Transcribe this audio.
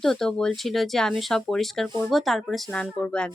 তো বলছিল যে আমি সব পরিষ্কার করব, তারপরে স্নান করব।